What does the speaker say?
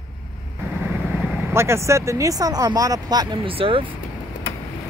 Like I said, the Nissan Armada Platinum Reserve.